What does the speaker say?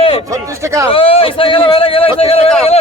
36 টাকা। 36 টাকা।